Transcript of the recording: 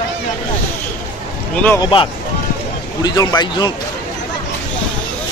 অবাক, 20 জন 22 জন।